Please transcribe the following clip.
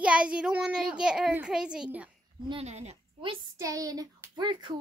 Guys, you don't want to get her crazy. No, no, no, no. We're staying. We're cool.